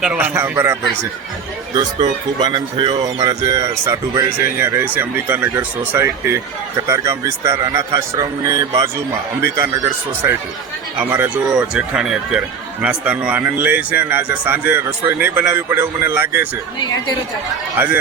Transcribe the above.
કરવાનું. હા, બરાબર છે. દોસ્તો, ખૂબ આનંદ થયો. અમારા જે સાધુભાઈ છે, અહીંયા રહે છે અંબિકાનગર સોસાયટી, કતારગામ વિસ્તાર, અનાથ આશ્રમની બાજુમાં અંબિકાનગર સોસાયટી. અમારા જો જેઠાણી અત્યારે નાસ્તાનો આનંદ લે છે અને આજે સાંજે રસોઈ નહીં બનાવવી પડે એવું મને લાગે છે. નહીં, આજે રજા. આજે.